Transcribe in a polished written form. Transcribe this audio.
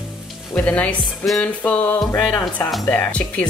With a nice spoonful right on top there. Chickpeas